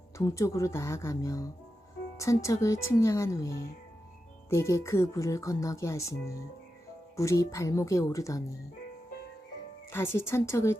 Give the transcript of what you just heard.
동쪽으로 나아가며 천척을 측량한 후에 내게 그 물을 건너게 하시니 물이 발목에 오르더니 다시 천척을